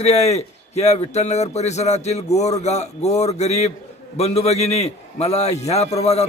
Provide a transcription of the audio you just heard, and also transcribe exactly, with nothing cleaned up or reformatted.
आहे. या विठ्ठलनगर परिसरातील गोर गा गोर गरीब बंधू भगिनी मला ह्या प्रभागात.